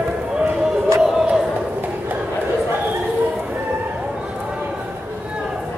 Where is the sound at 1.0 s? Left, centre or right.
Centre.